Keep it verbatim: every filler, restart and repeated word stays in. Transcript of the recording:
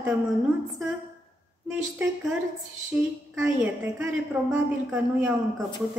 Mânuță niște cărți și caiete, care probabil că nu i-au încăput.